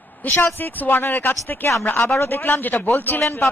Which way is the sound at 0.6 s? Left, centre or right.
Left.